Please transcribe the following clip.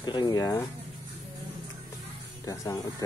Kering ya. Udah.